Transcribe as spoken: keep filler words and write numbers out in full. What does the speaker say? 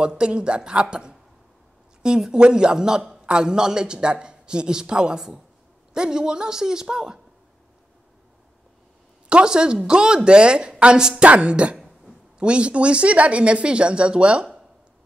Things that happen. If, when you have not acknowledged that he is powerful, then you will not see his power. God says, go there and stand. We, we see that in Ephesians as well.